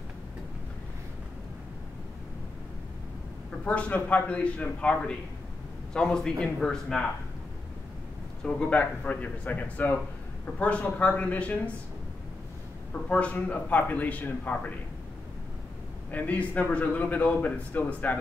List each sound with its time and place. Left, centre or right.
3.6 s a man's voice: centre
8.5 s a man's voice: centre
13.1 s a man's voice: centre
16.1 s a man's voice: left